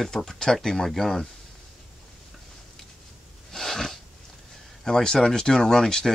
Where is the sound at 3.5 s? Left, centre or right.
Centre.